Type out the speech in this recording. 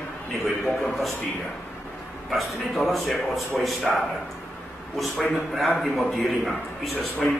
nego i poklon pastira. Pastiri dolaze od svojih stada, u svojim radnim odijelima i sa svojim